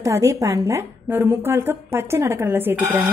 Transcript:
அதே பேனில் நான் ஒரு 3/4 கப் பச்சை நடக்கடலை சேர்த்துக்கிறேங்க.